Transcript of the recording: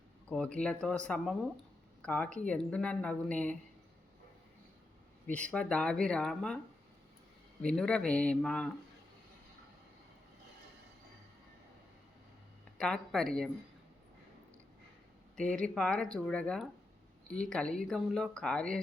కోకిలతో సమము కాకి ఎందున నగునే విశ్వదాభిరామ వినురవేమ. తాత్పర్యం: తేరిపార చూడగా ఈ కలియుగంలో కార్య.